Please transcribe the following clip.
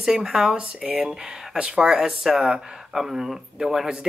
Same house. And as far as the one who's